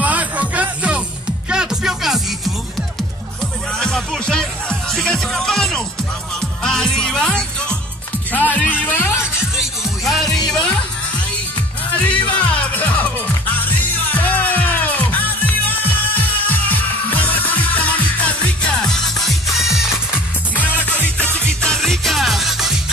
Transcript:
Abajo, κάτω, κάτω, πιο κάτω. Παππούς, eh. Σιγά σιγά πάνω. Arriba, arriba, arriba, arriba, bravo. Oh. Mueva la colita, mamita rica. Mueva la colita, chiquita rica.